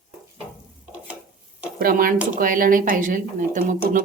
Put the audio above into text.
प्रमाण चुकायला नाही पाहिजे, नाही तर मग पूर्ण.